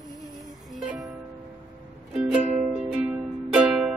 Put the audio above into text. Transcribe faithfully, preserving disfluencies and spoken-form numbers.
You.